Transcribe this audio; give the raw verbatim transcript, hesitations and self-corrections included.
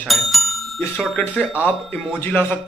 शायद। इस शॉर्टकट से आप इमोजी ला सकते।